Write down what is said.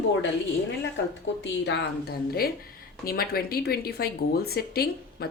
ಬೋರ್ಡಲ್ಲಿ ಏನೆಲ್ಲ ಕಲ್ತ್ಕೋತೀರಾ ಅಂತಂದರೆ, ನಿಮ್ಮ 2025 ಗೋಲ್ ಸೆಟ್ಟಿಂಗ್.